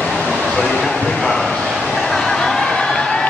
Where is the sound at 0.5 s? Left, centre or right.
Centre.